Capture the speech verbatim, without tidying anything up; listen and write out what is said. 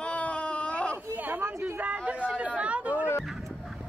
Tamam, düzeldim şimdi sağa doğru.